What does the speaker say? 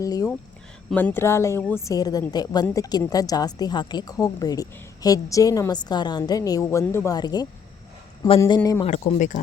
ಮಂತ್ರಾಲಯವೂ ಸೇರಿದಂತೆ ಒಂದಕ್ಕಿಂತ ಜಾಸ್ತಿ ಹಾಕ್ಲಿಕ್ಕೆ ಹೋಗಬೇಡಿ. ಹೆಜ್ಜೆ ನಮಸ್ಕಾರ ಅಂದರೆ ನೀವು ಒಂದು ಬಾರಿಗೆ ಒಂದನ್ನೇ ಮಾಡ್ಕೊಬೇಕಾ.